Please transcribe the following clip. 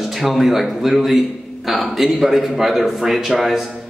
Just tell me, like, literally anybody can buy their franchise.